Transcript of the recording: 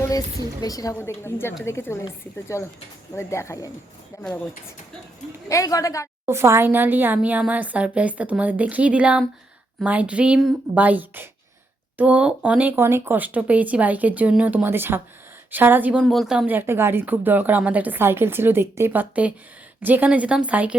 চলে এসেছি, বেশি ঠাকুর দেখলাম, তিন চারটে দেখে চলে এসেছি। তো চলো তোমাদের দেখাই আমি ক্যামেরা করছি এই কটা গাড়ি। তো ফাইনালি আমি আমার সারপ্রাইজটা তোমাদের দেখিয়ে দিলাম, my dream bike. তো অনেক অনেক কষ্ট পেয়েছি বাইকের জন্য। তোমাদের সারা জীবন বলতাম যে একটা গাড়ির খুব দরকার। আমাদের একটা সাইকেল ছিল, দেখতেই পারতে, যেখানে যেতাম সাইকেল।